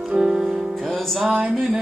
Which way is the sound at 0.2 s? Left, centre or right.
Centre.